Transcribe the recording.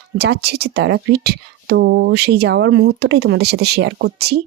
যাচ্ছি হচ্ছে তারাপীঠ। তো সেই যাওয়ার মুহূর্তটাই তোমাদের সাথে শেয়ার করছি।